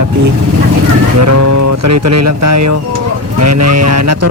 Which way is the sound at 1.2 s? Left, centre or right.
Right.